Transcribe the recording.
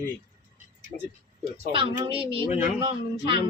มันสิเปิดช่อง ฝั่งทางนี้มีลูกน้องลุงช่าง